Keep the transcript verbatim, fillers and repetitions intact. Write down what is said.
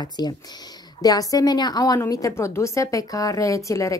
De asemenea, au anumite produse pe care ți le